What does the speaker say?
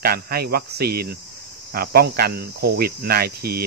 การให้วัคซีน ป้องกันโควิด -19